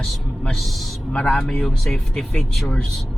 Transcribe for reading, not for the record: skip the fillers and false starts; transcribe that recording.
Mas marami yung safety features.